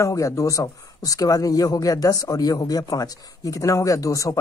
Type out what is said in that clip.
हो गया 200। उसके बाद में ये हो गया 10 और ये हो गया 5, ये कितना हो गया 200।